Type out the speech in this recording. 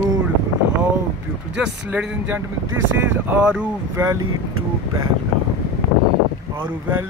Beautiful, how beautiful. Just ladies and gentlemen, this is Aru Valley to Pahalgam. Aru Valley.